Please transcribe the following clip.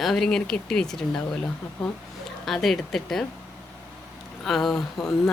അവരിങ്ങനെ കെട്ടി വെച്ചിട്ടുണ്ടാവുമല്ലോ. അപ്പോൾ അതെടുത്തിട്ട് ഒന്ന്.